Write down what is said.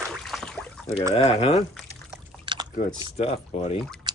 Look at that, huh? Good stuff, buddy.